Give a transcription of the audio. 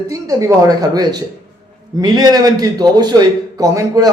তিনটে বিবাহ রেখা রয়েছে, মিলিয়ে নেবেন কিন্তু অবশ্যই কমেন্ট করে।